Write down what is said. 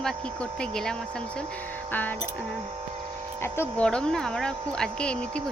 বা কী করতে গেলাম আসানসোল। আর এত গরম না, আমরা খুব আজকে এমনিতেই।